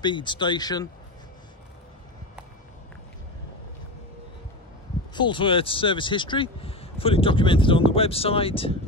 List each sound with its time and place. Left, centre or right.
0.0 s speech: centre
5.1 s speech: centre